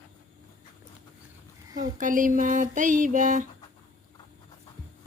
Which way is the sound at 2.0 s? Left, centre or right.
Right.